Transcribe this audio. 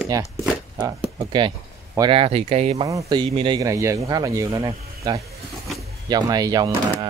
Nha. Đó, ok. Ngoài ra thì cây bắn ti mini cái này về cũng khá là nhiều nè anh em. Đây, dòng này dòng.